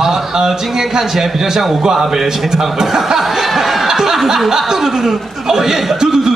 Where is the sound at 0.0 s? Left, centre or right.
Centre.